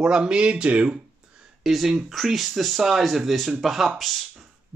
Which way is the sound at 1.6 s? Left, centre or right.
Centre.